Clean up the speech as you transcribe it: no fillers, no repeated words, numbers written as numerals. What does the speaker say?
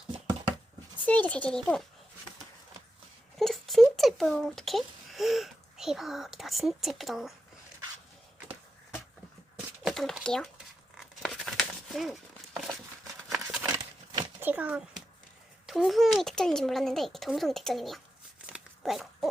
스웨이드 재질이고 진짜 진짜 예뻐요. 어떡해? 대박이다. 진짜 예쁘다. 일단 볼게요. 제가 동송이 특전인지 몰랐는데 동송이 특전이네요. 뭐야 이거?